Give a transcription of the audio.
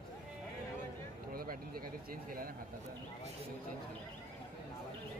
थोडासा पॅटर्न काहीतरी चेंज केला ना हाताचा, चेंज केला.